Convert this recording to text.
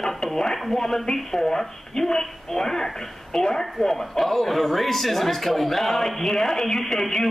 A black woman before. You ain't black. Black woman. Oh, the racism is coming now. Yeah, and you said you